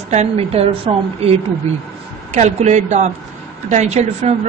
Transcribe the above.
10 meter from A to B. Calculate the potential difference.